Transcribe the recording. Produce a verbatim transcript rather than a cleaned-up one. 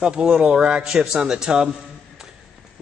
Couple little rock chips on the tub.